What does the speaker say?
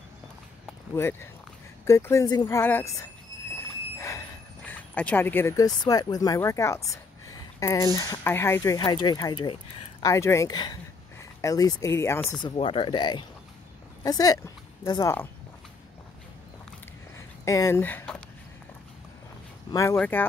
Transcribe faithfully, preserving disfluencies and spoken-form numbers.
With good cleansing products. I try to get a good sweat with my workouts, and I hydrate, hydrate, hydrate. I drink at least eighty ounces of water a day. That's it. That's all. And my workout.